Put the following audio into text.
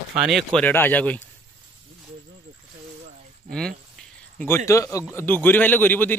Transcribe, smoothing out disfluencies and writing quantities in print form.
Faní ekkuare eçé aizagói. Goittó, duk gorí faile goríbo diri.